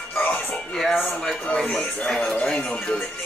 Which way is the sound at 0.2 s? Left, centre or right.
Left.